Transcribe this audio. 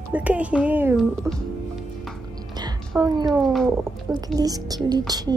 Look at him. Oh no, look at this cutie.